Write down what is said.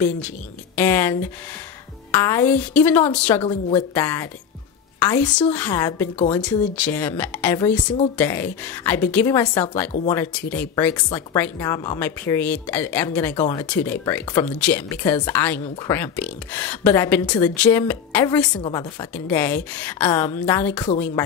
binging. And even though I'm struggling with that, I still have been going to the gym every single day. I've been giving myself like 1 or 2 day breaks. Like right now I'm on my period. I'm going to go on a 2 day break from the gym because I'm cramping. But I've been to the gym every single motherfucking day, not including my